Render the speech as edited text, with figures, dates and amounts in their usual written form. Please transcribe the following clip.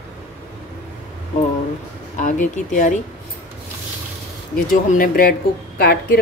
और आगे की तैयारी, ये जो हमने ब्रेड को काट के।